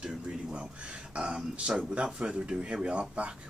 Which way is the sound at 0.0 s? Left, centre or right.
Centre.